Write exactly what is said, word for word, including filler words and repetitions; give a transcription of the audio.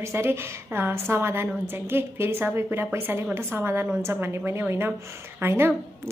बिस्तारै समाधान हुन्छन् कि। फेरि सबै कुरा पैसाले मात्र समाधान हुन्छ भन्ने पनि होइन, होइन।